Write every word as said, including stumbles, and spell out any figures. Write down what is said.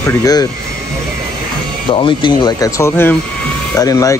Pretty good. The only thing, like I told him, I didn't like.